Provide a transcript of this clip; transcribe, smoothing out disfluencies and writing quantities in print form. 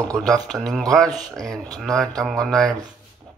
Good afternoon guys, and tonight I'm gonna have